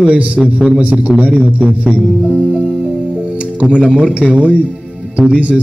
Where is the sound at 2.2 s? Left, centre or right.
Right.